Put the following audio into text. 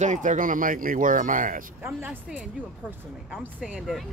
Think they're going to make me wear a mask? I'm not saying you personally. I'm saying that.